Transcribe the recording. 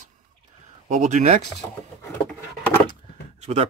What we'll do next is with our